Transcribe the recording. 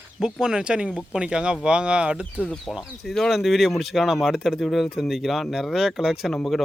Book பண்ண நினச்சா நீங்கள் புக் பண்ணிக்காங்க. வாங்க அடுத்தது போகலாம். இதோட இந்த வீடியோ முடிச்சுக்கலாம். நம்ம அடுத்தடுத்த வீடியோவில் சந்திக்கலாம். நிறைய கலெக்ஷன் நம்மக்கிட்ட.